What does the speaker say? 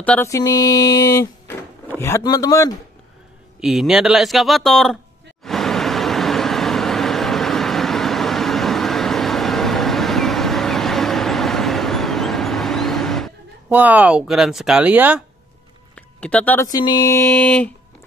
Taruh sini. Lihat teman-teman. Ini adalah eskavator. Wow, keren sekali ya. Kita taruh sini.